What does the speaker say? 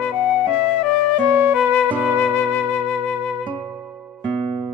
(no speech)